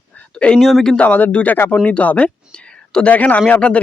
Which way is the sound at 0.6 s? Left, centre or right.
Centre.